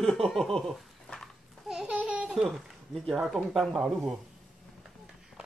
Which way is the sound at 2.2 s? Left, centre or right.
Centre.